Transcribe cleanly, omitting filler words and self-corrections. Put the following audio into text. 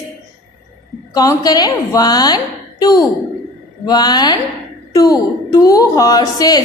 Count करें, 1 2 1 2, 2 horses.